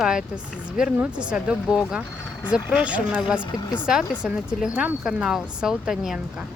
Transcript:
Звернутися до Бога. Запрошуємо вас підписатися на телеграм-канал Салтаненка.